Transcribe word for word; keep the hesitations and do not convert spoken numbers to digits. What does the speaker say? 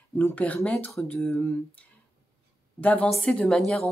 Nous permettre de, d'avancer de manière